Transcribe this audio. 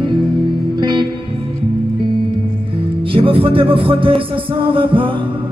J'ai beau frotter, beau frotter, ça s'en va pas.